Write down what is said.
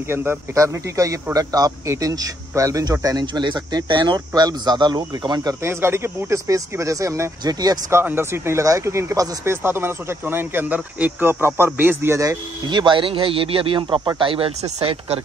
के अंदर इटर्निटी का ये प्रोडक्ट आप 8 इंच, 12 इंच और 10 इंच में ले सकते हैं। 10 और 12 ज्यादा लोग रिकमेंड करते हैं। इस गाड़ी के बूट स्पेस की वजह से हमने JTX का अंडर सीट नहीं लगाया, क्योंकि इनके पास स्पेस था, तो मैंने सोचा क्यों ना इनके अंदर एक प्रॉपर बेस दिया जाए। ये वायरिंग है, ये भी अभी हम proper tie belt से सेट कर।